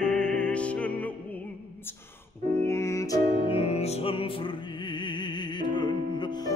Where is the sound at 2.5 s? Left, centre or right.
Centre.